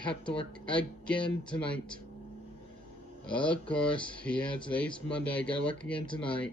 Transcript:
Have to work again tonight. Of course, yeah, today's Monday. I gotta work again tonight.